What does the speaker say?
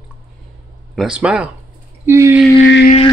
And I smile.